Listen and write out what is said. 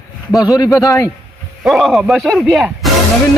200 રૂપિયા થાય. ઓહો, 200 રૂપિયા. નવીન.